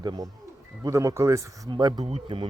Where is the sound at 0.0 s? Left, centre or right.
Centre.